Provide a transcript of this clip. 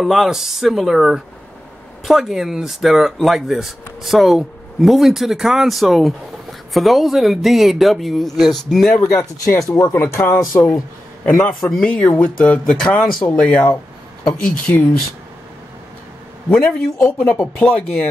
A lot of similar plugins that are like this. So moving to the console, for those in the DAW that's never got the chance to work on a console and not familiar with the console layout of EQs, whenever you open up a plugin,